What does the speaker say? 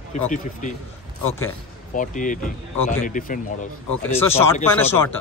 50-50. 40-80. Different models. Okay, so short పైన short.